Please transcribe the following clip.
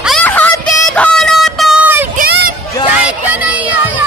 अरे हाथी घोड़ा पालकी, जय कन्हैया।